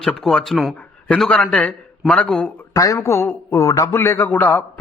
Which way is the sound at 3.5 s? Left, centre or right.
Left.